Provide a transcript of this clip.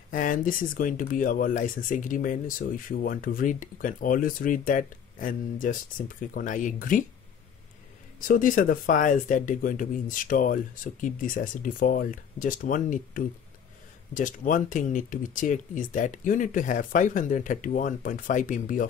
And this is going to be our license agreement. So if you want to read, you can always read that and just simply click on I agree. So these are the files that they're going to be installed. So keep this as a default. Just one thing need to be checked is that you need to have 531.5 MB of